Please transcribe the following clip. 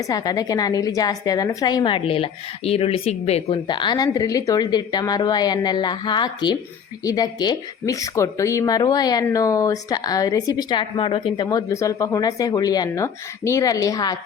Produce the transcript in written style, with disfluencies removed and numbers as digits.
ಸಾಕು. ಅದಕ್ಕೆ ನಾನಿಲ್ಲಿ ಜಾಸ್ತಿ ಅದನ್ನು ಫ್ರೈ ಮಾಡಲಿಲ್ಲ, ಈರುಳ್ಳಿ ಸಿಗಬೇಕು ಅಂತ. ಆನಂತರ ಇಲ್ಲಿ ತೊಳೆದಿಟ್ಟ ಮರುವಾಯನ್ನೆಲ್ಲ ಹಾಕಿ ಇದಕ್ಕೆ ಮಿಕ್ಸ್ ಕೊಟ್ಟು, ಈ ಮರುವಾಯನ್ನು ರೆಸಿಪಿ ಸ್ಟಾರ್ಟ್ ಮಾಡುವಕ್ಕಿಂತ ಮೊದಲು ಸ್ವಲ್ಪ ಹುಣಸೆ ಹುಳಿಯನ್ನು ನೀರಲ್ಲಿ ಹಾಕಿ.